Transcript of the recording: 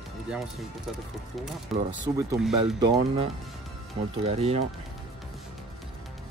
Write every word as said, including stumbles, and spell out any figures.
Vediamo se mi portate fortuna. Allora, subito un bel don, molto carino.